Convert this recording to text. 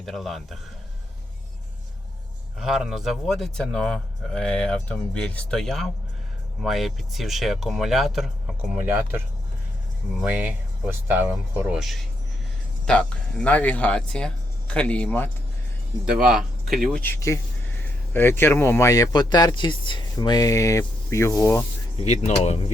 Нідерландах. Гарно заводиться, але автомобіль стояв, має підсівший акумулятор. Акумулятор ми поставимо хороший. Так, навігація, клімат, два ключики. Кермо має потертість, ми його відновимо.